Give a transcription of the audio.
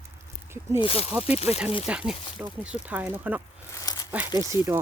คลิปนี้ก็ขอปิดไว้เท่านี้จ้ะนี่ดอกนี้สุดท้ายเนาะค่ะเนาะ ไปได้สี่ดอก